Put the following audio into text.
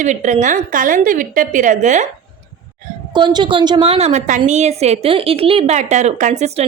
விட்டுருங்க. கலந்து விட்ட பிறகு கொஞ்சம் கொஞ்சமாக நம்ம தண்ணியை சேர்த்து இட்லி பேட்டர்.